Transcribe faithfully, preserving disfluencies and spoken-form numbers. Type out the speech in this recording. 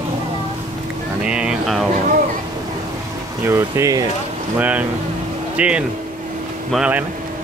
อันนี้เรา อยู่ที่เมือง จีน เมืองอะไรนะ?